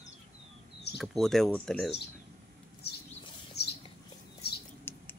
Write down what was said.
ఇంకా పోతే పోతలేదు.